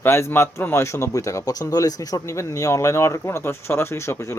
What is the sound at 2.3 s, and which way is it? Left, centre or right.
Speech, left.